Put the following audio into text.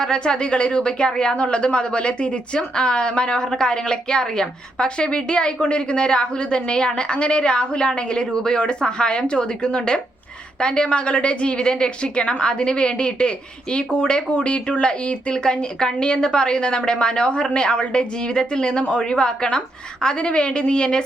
ചതികൾ രൂപയ്ക്ക് അറിയാന്നുള്ളതും അതുപോലെ തിരിച്ചും മനോഹറിന് കാര്യങ്ങളൊക്കെ അറിയാം. പക്ഷെ വിഡ്ഢിയായിക്കൊണ്ടിരിക്കുന്ന രാഹുൽ തന്നെയാണ്. അങ്ങനെ രാഹുലാണെങ്കിൽ രൂപയോട് സഹായം ചോദിക്കുന്നുണ്ട്. തന്റെ മകളുടെ ജീവിതം രക്ഷിക്കണം, അതിനു വേണ്ടിയിട്ട് ഈ കൂടെ കൂടിയിട്ടുള്ള ഈത്തിൽ കണ്ണി എന്ന് പറയുന്ന നമ്മുടെ മനോഹറിനെ അവളുടെ ജീവിതത്തിൽ നിന്നും ഒഴിവാക്കണം, അതിനു വേണ്ടി നീ എന്നെ